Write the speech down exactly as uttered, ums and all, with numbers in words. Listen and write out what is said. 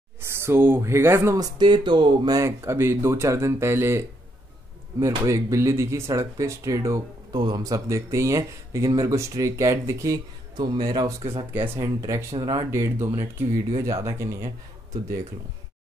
सो hey guys नमस्ते। तो मैं अभी दो चार दिन पहले मेरे को एक बिल्ली दिखी सड़क पे, स्ट्रे डॉग तो हम सब देखते ही हैं, लेकिन मेरे को स्ट्रे कैट दिखी। तो मेरा उसके साथ कैसा इंटरेक्शन रहा, डेढ़ दो मिनट की वीडियो है, ज़्यादा की नहीं है, तो देख लो।